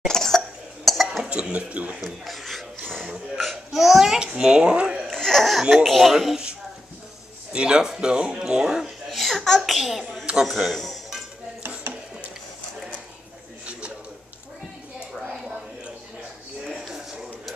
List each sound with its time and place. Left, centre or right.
0.1 s cough: centre
1.3 s a child's voice: right
2.0 s a child's voice: centre
4.2 s a child's voice: centre
5.1 s a child's voice: centre
7.5 s speech: centre
9.2 s a child's voice: centre
13.7 s a sound: right
16.6 s a sound: centre